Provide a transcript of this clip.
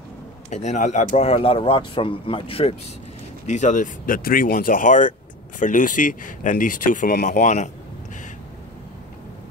And then I brought her a lot of rocks from my trips. These are the three ones, a heart for Lucy, and these two for Mama Juana.